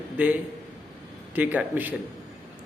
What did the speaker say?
They take admission.